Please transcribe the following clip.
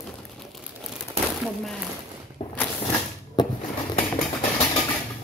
Một mài.